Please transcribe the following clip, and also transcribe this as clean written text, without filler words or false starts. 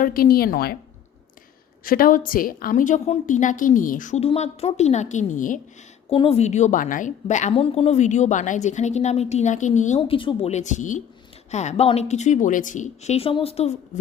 কে নিয়ে নয়। সেটা হচ্ছে আমি যখন টিনাকে নিয়ে, শুধুমাত্র টিনাকে নিয়ে কোনো ভিডিও বানাই বা এমন কোনো ভিডিও বানাই যেখানে কিনা আমি টিনাকে নিয়েও কিছু বলেছি, হ্যাঁ, বা অনেক কিছুই বলেছি, সেই সমস্ত।